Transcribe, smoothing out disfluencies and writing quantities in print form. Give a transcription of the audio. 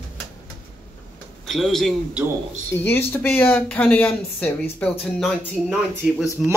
Closing doors. It used to be a Kone M series built in 1990. It was